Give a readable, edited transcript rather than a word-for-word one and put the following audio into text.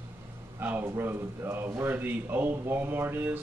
Our road, where the old Walmart is.